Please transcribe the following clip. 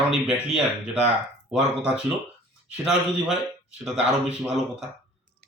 এই ব্যাটালিয়ন যেটা হওয়ার কথা ছিল সেটাও যদি হয় সেটাতে আরও বেশি ভালো কথা।